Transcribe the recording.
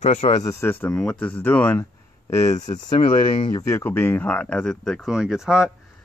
Pressurize the system. And what this is doing is it's simulating your vehicle being hot. As the coolant gets hot,